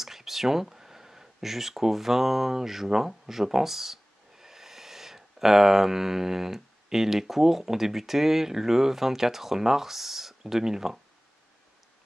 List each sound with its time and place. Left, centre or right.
0.0 s speech: centre